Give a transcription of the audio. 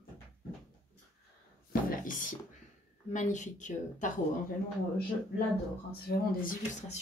Voilà, ici. Magnifique tarot, hein, vraiment, je l'adore. Hein, c'est vraiment des illustrations.